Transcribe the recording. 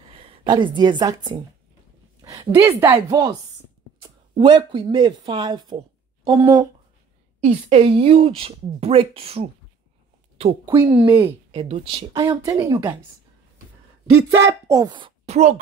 That is the exact thing. This divorce wey Queen May file for, omo, is a huge breakthrough to Queen May Edochie. I am telling you guys, the type of progress.